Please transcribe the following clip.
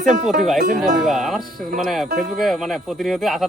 SM প্রতিভা, SM প্রতিভা আমার মানে ফেসবুকে মানে প্রতিনিয়ত আসা।